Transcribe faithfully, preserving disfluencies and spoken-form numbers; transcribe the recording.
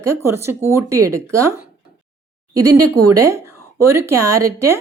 കുറച്ച് കൂട്ടിയെടുക്കുക. ഇതിന്റെ കൂടെ ഒരു ക്യാരറ്റ്.